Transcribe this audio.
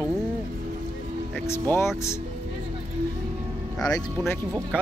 1, Xbox. Caralho, que boneco invocado.